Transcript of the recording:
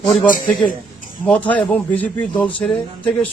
পরিবার থেকে মথা এবং বিজেপি দল ছেড়ে থেকে।